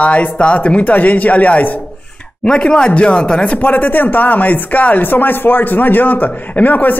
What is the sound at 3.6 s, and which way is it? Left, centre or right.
A man's voice, left.